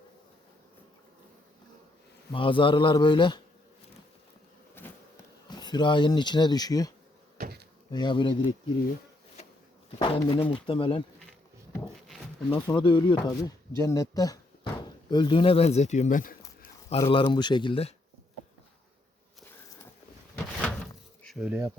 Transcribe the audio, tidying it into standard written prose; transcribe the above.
Bazı arılar böyle sürahinin içine düşüyor. Veya böyle direkt giriyor. Kendini muhtemelen ondan sonra da ölüyor tabi. Cennette öldüğüne benzetiyorum ben arıların bu şekilde. Şöyle yap.